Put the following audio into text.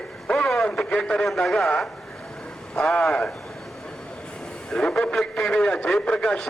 ಹೋಗೋ ಅಂತ ಕೇಳ್ತಾರೆ ಅಂದಾಗ ಆ ರಿಪಬ್ಲಿಕ್ ಟಿವಿಯ ಜಯಪ್ರಕಾಶ್.